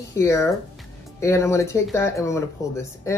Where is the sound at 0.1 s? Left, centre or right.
Centre.